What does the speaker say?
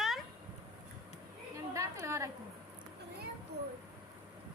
ডাকলে আর।